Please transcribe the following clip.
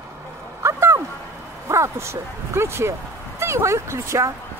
А там, в ратуше, в ключе, три моих ключа.